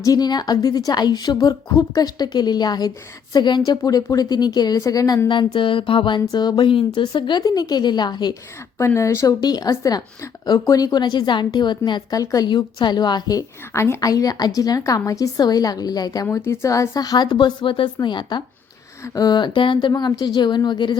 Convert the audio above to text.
आजीने ना अगदी तिच्या आयुष्यभर खूप कष्ट केलेले आहेत. सगळ्यांच्या पुढे पुढे तिने केलेले, सगळ्या नंदांचं, भावांचं, बहिणींचं सगळं तिने केलेलं आहे. पण शेवटी असतं ना, कोणी कोणाची जाण ठेवत नाही. आजकाल कलयुग चालू आहे आणि आईला आजीला ना कामाची सवय लागलेली आहे, त्यामुळे तिचं असा हात बसवतच नाही आता. त्यानंतर मग आमचे जेवण वगैरे.